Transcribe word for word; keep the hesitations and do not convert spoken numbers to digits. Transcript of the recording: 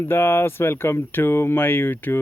Das, welcome to my YouTube.